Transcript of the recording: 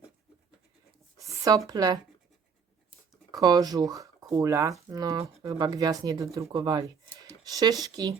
Sople, kożuch, kula. No, chyba gwiazd nie dodrukowali. Szyszki.